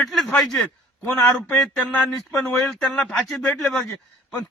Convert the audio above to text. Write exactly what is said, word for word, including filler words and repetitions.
भेटलीच पाहिजेत. कोण आरोपी आहेत त्यांना निष्पन्न होईल, त्यांना फाशी भेटले पाहिजे. पण.